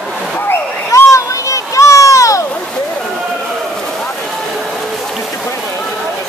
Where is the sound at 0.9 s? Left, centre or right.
Left.